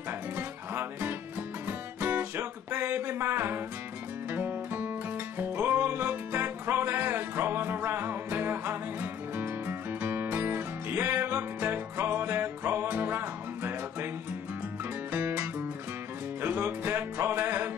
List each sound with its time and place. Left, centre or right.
0.4 s music: right
15.1 s music: centre